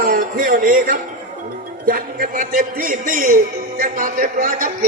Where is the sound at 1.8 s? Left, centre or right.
Right.